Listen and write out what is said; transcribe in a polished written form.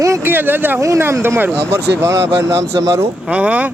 હું કે દાદા, શું નામ તમારું? અમરસિંહ ભાણાભાઈ નામ છે મારું. હા હા.